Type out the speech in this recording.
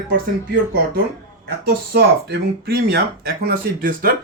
Percent pure cotton, এত soft এবং premium. এখন আসি ড্রেসটার।